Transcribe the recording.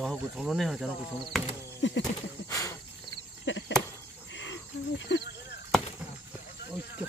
Kuv txhoov lub nej, cov no kuv txhoov.